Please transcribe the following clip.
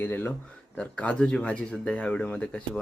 गेलेलो. तर काजूची भाजीसुद्धा ह्या व्हिडिओमध्ये कशी.